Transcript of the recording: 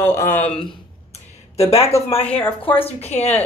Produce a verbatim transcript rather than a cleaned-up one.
Um, the back of my hair, of course you can't.